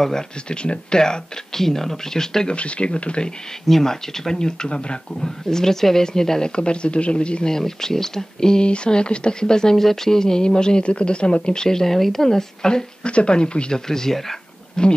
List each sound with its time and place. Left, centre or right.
0.5 s speech: left
2.5 s speech: left
3.6 s speech: centre
6.5 s speech: left
7.5 s speech: centre
13.7 s speech: centre